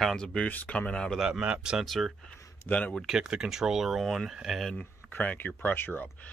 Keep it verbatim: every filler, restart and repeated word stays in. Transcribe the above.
Pounds of boost coming out of that map sensor. Then it would kick the controller on and crank your pressure up.